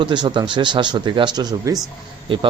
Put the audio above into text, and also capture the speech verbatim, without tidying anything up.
প্রতি শতাংশে সাতশো থেকে আটশো পিস এই।